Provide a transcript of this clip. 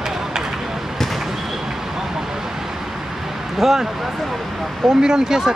Doğan. 11-12 yasak.